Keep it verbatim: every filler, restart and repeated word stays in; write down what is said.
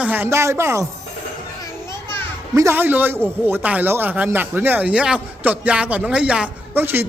อาหารได้เปล่า ไม่ได้เลย โอ้โห ตายแล้วอาการหนักแล้วเนี่ยอย่างเงี้ยเอาจดยาก่อนต้องให้ยาต้องฉีด